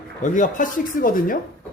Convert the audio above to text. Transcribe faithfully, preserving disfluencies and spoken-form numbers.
여기가 파식스거든요.